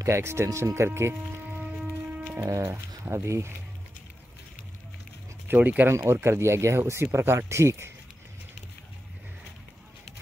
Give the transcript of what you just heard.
का एक्सटेंशन करके अभी चौड़ीकरण और कर दिया गया है। उसी प्रकार ठीक।